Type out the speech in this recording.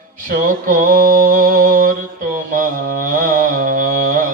শকর তোমার।